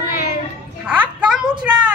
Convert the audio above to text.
हाथ कम उठ रहा।